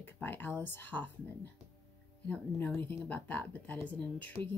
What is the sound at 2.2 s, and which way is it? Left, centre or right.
Speech, centre.